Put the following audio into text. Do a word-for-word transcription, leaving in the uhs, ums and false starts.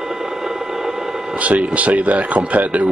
So you can see there compared to